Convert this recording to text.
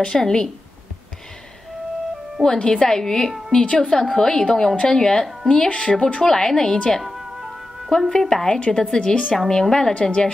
胜利。问题在于，你就算可以动用真元，你也使不出来那一剑。关飞白觉得自己想明白了整件。